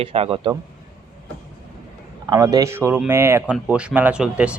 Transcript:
স্বাগতম। আমাদের শোরুমে এখন পৌষ মেলা চলতেছে।